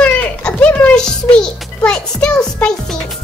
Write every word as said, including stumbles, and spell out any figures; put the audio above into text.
A bit more sweet, but still spicy.